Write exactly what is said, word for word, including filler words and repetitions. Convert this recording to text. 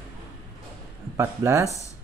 empat belas.